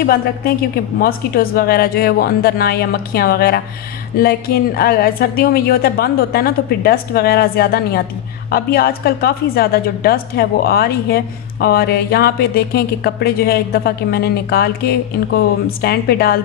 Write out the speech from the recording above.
बंद रखते हैं क्योंकि मॉस्किटोज़ वगैरह जो है वो अंदर ना आए या मक्खियाँ वगैरह। लेकिन सर्दियों में ये होता है बंद होता है ना तो फिर डस्ट वगैरह ज़्यादा नहीं आती। अभी आजकल काफ़ी ज़्यादा जो डस्ट है वो आ रही है। और यहाँ पे देखें कि कपड़े जो है एक दफ़ा के मैंने निकाल के इनको स्टैंड पे डाल।